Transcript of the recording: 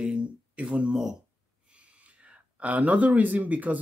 Even more. Another reason because